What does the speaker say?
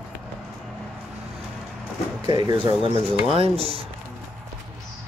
Okay, here's our lemons and limes.